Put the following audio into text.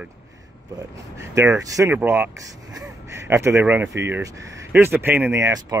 But they're cinder blocks after they run a few years. Here's the pain in the ass part.